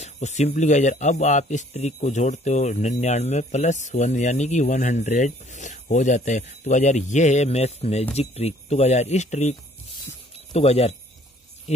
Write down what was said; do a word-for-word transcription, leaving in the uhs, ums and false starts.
और simply guys यार अब आप इस ट्रिक को जोड़ते हो निन्यानवे प्लस वन यानी कि वन हंड्रेड हो जाता है। तो गाइस यार ये है math magic trick. तो गाइस यार इस ट्रिक तो गाइस यार।